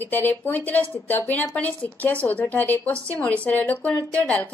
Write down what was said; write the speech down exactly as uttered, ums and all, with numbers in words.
ପ୍ରତିଯୋଗିତାରେ ପୁଇଁତଲା ସ୍ଥିତ ବୀଣାପାଣି ଶିକ୍ଷା ସୌଧଠାରେ ପଶ୍ଚିମ ଓଡ଼ିଶାର ଲୋକନୃତ୍ୟ ଡାଲଖାଇ।